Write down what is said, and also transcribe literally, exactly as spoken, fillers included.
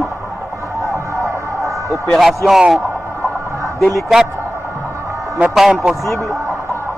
Opération délicate, mais pas impossible.